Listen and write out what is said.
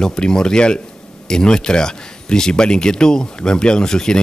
Lo primordial es nuestra principal inquietud. Los empleados nos sugieren.